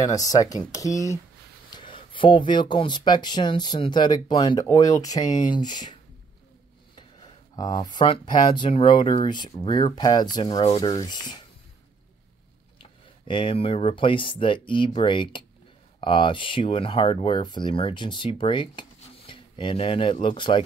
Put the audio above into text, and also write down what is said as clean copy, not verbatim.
And a second key. Full vehicle inspection, synthetic blend oil change, front pads and rotors, rear pads and rotors. And we replaced the eBrake shoe and hardware for the emergency brake. And then it looks like